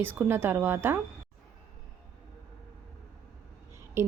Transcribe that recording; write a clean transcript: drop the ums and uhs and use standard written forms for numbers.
వేసుకున్న తర్వాత.